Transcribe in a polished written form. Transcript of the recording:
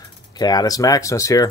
Catus Maximus here.